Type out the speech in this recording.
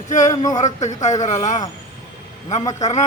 ವಿಷಯವನ್ನು ಹೊರಗೆ ತೆಗಿತಾ ಇದ್ದಾರಲ್ಲ ನಮ್ಮ ಕರ್ನಾಟಕ.